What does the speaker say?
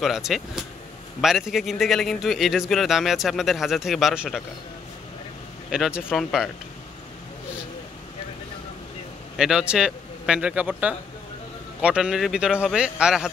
করা আছে। বাইরে থেকে কিনতে গেলে কিন্তু এই ড্রেসগুলোর দামে আছে আপনাদের 1000 থেকে 1200 টাকা। এটা হচ্ছে ফ্রন্ট পার্ট, এটা হচ্ছে প্যান্টের কাপড়টা কটনের ভিতরে হবে, আর হাত।